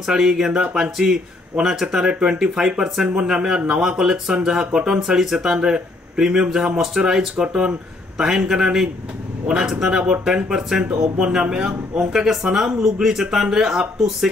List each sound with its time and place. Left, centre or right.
0.0 s speech: centre
0.5 s a sound: right
0.9 s speech: centre